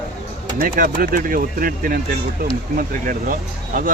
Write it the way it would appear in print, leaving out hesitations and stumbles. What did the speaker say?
ಅನೇಕ ಅಭಿವೃದ್ಧಿಗಳಿಗೆ ಒತ್ತು ನೀಡ್ತೀನಿ ಅಂತ ಹೇಳ್ಬಿಟ್ಟು ಮುಖ್ಯಮಂತ್ರಿಗಳು ಹೇಳಿದ್ರು. ಅದು.